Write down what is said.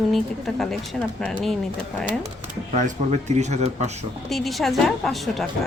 Unique একটা collection, আপনারা নিয়ে নিতে পারেন। প্রাইস পড়বে 30,500। 30,500 টাকা।